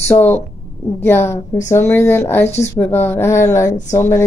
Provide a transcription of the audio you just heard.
So yeah, for some reason I just forgot. I had like so many.